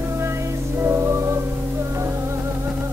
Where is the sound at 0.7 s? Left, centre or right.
Right.